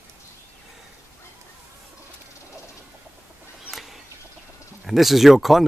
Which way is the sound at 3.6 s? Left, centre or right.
Centre.